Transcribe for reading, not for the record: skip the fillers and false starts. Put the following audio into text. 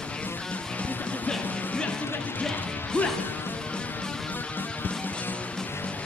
(no speech)